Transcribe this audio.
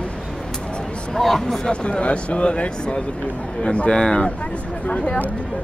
Jeg sveder rigtig meget, så bliver And down.